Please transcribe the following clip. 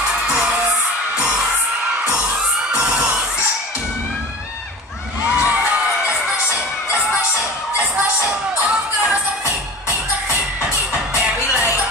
Very light.